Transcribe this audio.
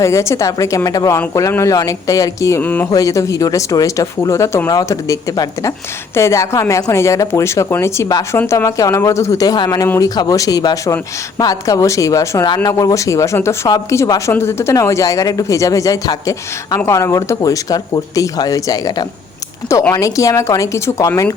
হয়ে গেছে, তারপরে ক্যামেরাটা আবার অন করলাম, নইলে অনেকটাই আর কি হয়ে যেত ভিডিওটা, স্টোরেজটা ফুল হতো, তোমরাও অতটা দেখতে পারতে না। তাই দেখো আমি এখন এই জায়গাটা পরিষ্কার করে নিচ্ছি। বাসন তো আমাকে অনবরত ধুতে হয়, মানে মুড়ি খাবো সেই বাসন, ভাত খাবো সেই বাসন, রান্না করবো সেই বাসন, তো সব কিছু বাসন ধুতে ধুতে না ওই জায়গাটা একটু ভেজা ভেজাই থাকে, আমাকে অনবরত পরিষ্কার করতেই হয় ওই জায়গাটা। তো অনেকেই আমাকে অনেক কিছু কমেন্ট